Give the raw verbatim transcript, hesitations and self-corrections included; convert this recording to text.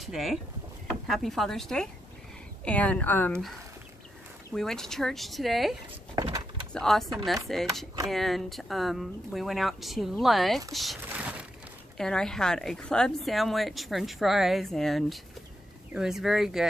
Today. Happy Father's Day. And um, we went to church today. It's an awesome message. And um, we went out to lunch, and I had a club sandwich, French fries, and it was very good.